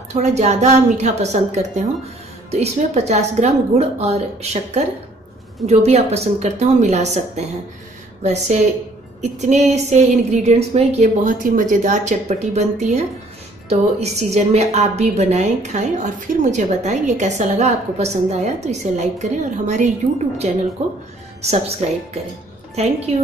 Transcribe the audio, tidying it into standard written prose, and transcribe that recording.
थोड़ा ज़्यादा मीठा पसंद करते हो तो इसमें 50 ग्राम गुड़ और शक्कर जो भी आप पसंद करते हो मिला सकते हैं। वैसे इतने से इंग्रेडिएंट्स में ये बहुत ही मज़ेदार चटपटी बनती है। तो इस सीज़न में आप भी बनाएं, खाएं और फिर मुझे बताएं ये कैसा लगा। आपको पसंद आया तो इसे लाइक करें और हमारे YouTube channel को सब्सक्राइब करें। Thank you.